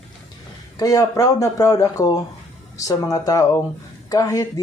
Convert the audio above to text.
Kaya proud na proud ako sa mga taong kahit di